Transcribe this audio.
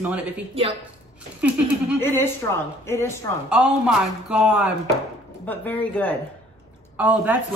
Smelling it, Biffy? Yep. It is strong. It is strong. Oh my God. But very good. Oh, that's